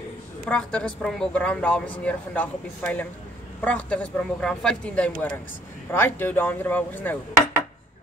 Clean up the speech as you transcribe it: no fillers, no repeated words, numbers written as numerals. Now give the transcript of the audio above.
Pragtige springbok ram, dames en here, vandag op die veiling. Pragtige springbok ram, 15 duim horings. Right nou, dames en here, waar ons nou?